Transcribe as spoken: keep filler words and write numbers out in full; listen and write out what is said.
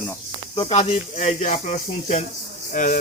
তো কাজী, এই যে আপনারা শুনছেন।